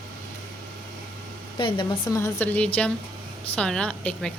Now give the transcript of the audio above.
Ben de masamı hazırlayacağım. Sonra ekmek.